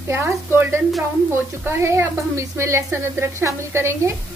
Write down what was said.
प्याज golden brown हो चुका है। अब हम इसमें लहसुन अदरक शामिल करेंगे।